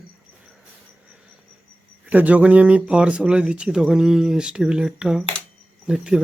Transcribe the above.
এটা যখনই আমি পাওয়ার সাপ্লাই দিচ্ছি তখনই এই স্টেবিলাইজারটা দেখতে।